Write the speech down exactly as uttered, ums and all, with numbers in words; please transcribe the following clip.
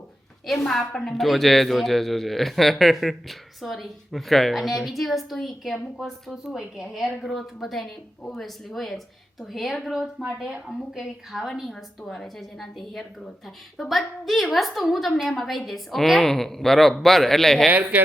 એમાં આપણને મળી જશે. જોજે જોજે જોજે. સોરી. કાંઈ અને બીજી વસ્તુ એ કે અમુક વસ્તુ શું હોય કે હેર ગ્રોથ બધાની ઓબ્વિયસલી હોય જ, તો હેર ગ્રોથ માટે અમુક એવી ખાવાની વસ્તુ આવે છે જેનાથી હેર ગ્રોથ થાય. તો બધી વસ્તુ હું તમને એમાં કહી દઈશ, ઓકે? હમ બરોબર, એટલે હેર કેર.